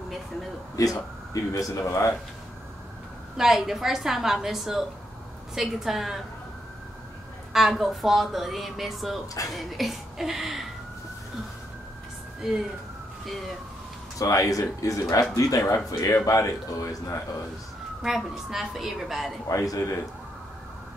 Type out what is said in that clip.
Messing up. You be messing up a lot? Like, the first time I mess up, second time I go farther, then mess up. And yeah. So like, is it rap? Do you think rapping for everybody or it's not? Or it's, Rapping is not for everybody. Why you say that?